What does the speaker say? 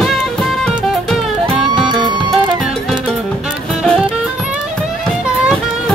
(no speech)